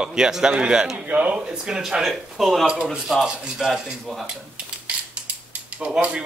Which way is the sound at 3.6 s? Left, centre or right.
Centre.